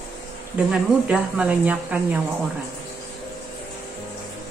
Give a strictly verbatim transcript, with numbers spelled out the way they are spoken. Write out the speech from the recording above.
Dengan mudah melenyapkan nyawa orang.